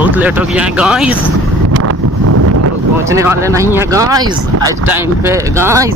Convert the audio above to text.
बहुत लेट हो गया है गाइस, हम लोग पहुंचने वाले नहीं है गाइस आज टाइम पे गाइस।